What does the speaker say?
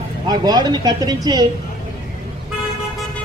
ఆ గోడని కత్తిరించి.